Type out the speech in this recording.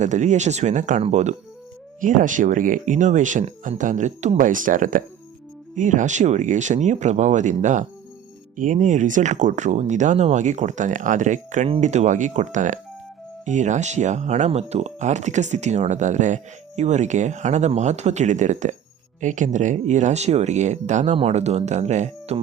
ಯಶಸ್ವಿಯನ್ನು ಕಾಣ್ಬೋದು. ಈ ರಾಶಿಯವರಿಗೆ ಇನೋವೇಷನ್ ಅಂತ ಅಂದರೆ ತುಂಬ ಇಷ್ಟ ಇರುತ್ತೆ. ಈ ರಾಶಿಯವರಿಗೆ ಶನಿಯ ಪ್ರಭಾವದಿಂದ ಏನೇ ರಿಸಲ್ಟ್ ಕೊಟ್ಟರೂ ನಿಧಾನವಾಗಿ ಕೊಡ್ತಾನೆ, ಆದರೆ ಖಂಡಿತವಾಗಿ ಕೊಡ್ತಾನೆ. ಈ ರಾಶಿಯ ಹಣ ಮತ್ತು ಆರ್ಥಿಕ ಸ್ಥಿತಿ ನೋಡೋದಾದರೆ ಇವರಿಗೆ ಹಣದ ಮಹತ್ವ ತಿಳಿದಿರುತ್ತೆ. ಏಕೆಂದರೆ ಈ ರಾಶಿಯವರಿಗೆ ದಾನ ಮಾಡೋದು ಅಂತ ಅಂದರೆ ತುಂಬ.